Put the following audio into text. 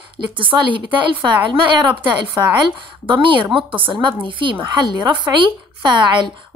لاتصاله بتاء الفاعل. ما إعراب تاء الفاعل؟ ضمير متصل مبني في محل رفع فاعل.